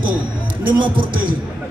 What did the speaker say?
Ni ma protéger.